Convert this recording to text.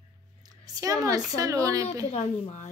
Siamo al salone per animali.